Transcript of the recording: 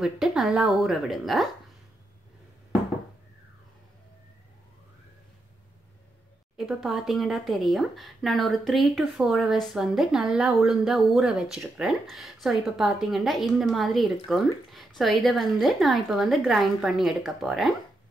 விட்டு நல்லா ஊற விடுங்க. இப்போ பார்த்தீங்கன்னா தெரியும், நான் ஒரு 3 to 4 hours வந்து நல்லா உளுந்த ஊற வச்சுருக்கிறேன். ஸோ இப்போ பார்த்தீங்கன்னா இந்த மாதிரி இருக்கும். ஸோ இதை வந்து நான் இப்போ வந்து கிரைண்ட் பண்ணி எடுக்க போகிறேன்.